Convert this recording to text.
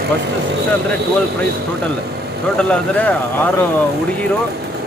First 6 ಅಂದರೆ 12 price total. Total ಆದರೆ 6 ಹುಡುಗಿರು.